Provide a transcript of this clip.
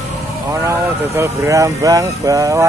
Ana wong dodol brambang bawang.